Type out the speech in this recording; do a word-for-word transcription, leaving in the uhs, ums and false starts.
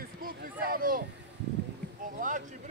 Skupi samo! Povlači.